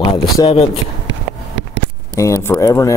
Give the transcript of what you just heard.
the 7th, and forever and